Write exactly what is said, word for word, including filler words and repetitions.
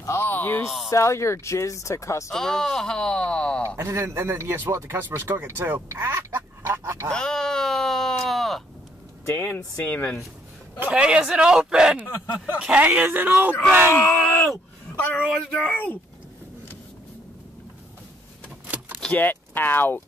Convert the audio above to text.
Oh. You sell your jizz to customers? Oh. And then, and then, guess what? The customers cook it too. Oh. Dan Seaman. K isn't open! K isn't open! Oh! I don't know what to do! Get out.